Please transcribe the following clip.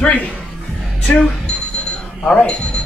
3, 2, all right.